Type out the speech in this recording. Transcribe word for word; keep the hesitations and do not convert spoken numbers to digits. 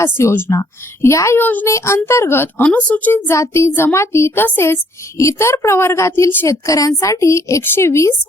योजना. या योजनेअंतर्गत अनुसूचित जाती, जमाती तसेच इतर प्रवर्गातील शेतकऱ्यांसाठी एकशे वीस.